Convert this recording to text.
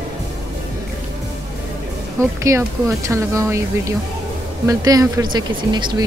Hope कि आपको अच्छा लगा हो ये वीडियो। मिलते हैं फिर से किसी नेक्स्ट वीडियो।